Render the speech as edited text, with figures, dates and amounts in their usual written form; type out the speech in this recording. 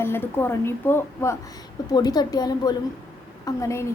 അത് കുറഞ്ഞു. ഇപ്പോൾ പൊടി തട്ടിയാലും പോലും അങ്ങനെ.